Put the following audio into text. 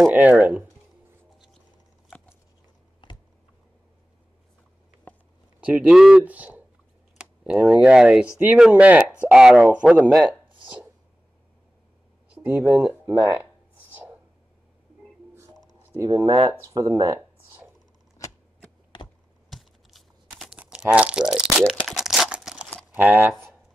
Aaron. Two dudes. And we got a Steven Matz auto for the Mets. Steven Matz. Steven Matz for the Mets. Half right, yep. Half.